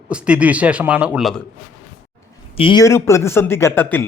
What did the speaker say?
സ്ഥിതിവിശേഷമാണ് ഉള്ളത്. ഈയൊരു പ്രതിസന്ധി ഘട്ടത്തിൽ.